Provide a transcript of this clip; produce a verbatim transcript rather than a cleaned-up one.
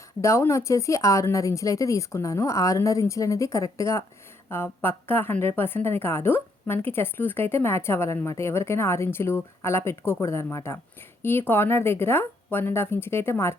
Down వచ్చేసి ఆరున్నర ఇంచులు అయితే తీసుకున్నాను. ఆరున్నర ఇంచులు అనేది కరెక్ట్గా పక్కా హండ్రెడ్ పర్సెంట్ అని కాదు, మనకి చెస్ట్ లూజ్కి అయితే మ్యాచ్ అవ్వాలన్నమాట. ఎవరికైనా ఆరు ఇంచులు అలా పెట్టుకోకూడదు అనమాట. ఈ కార్నర్ దగ్గర one and half ఇంచుకి అయితే మార్క్.